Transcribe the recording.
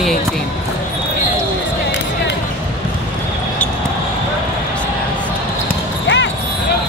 2018.